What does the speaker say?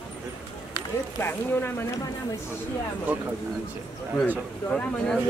Ekpa ŋunyo na ame ne va na ame sia ame. Dɔ la ame ne.